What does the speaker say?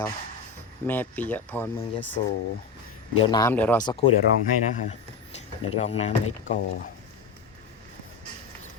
แม่ปิยพรเมืองยโส เดี๋ยวน้ำเดี๋ยวรอสักครู่เดี๋ยวรองให้นะคะ เดี๋ยวรองน้ำไว้ก่อน